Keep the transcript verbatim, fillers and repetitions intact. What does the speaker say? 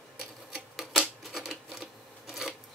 (no speech)